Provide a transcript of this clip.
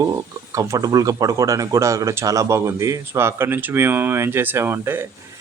కంఫర్టబుల్గా పడుకోవడానికి కూడా అక్కడ చాలా బాగుంది. సో అక్కడ నుంచి మేము ఏం చేసామంటే.